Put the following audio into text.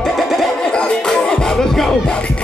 Let's go.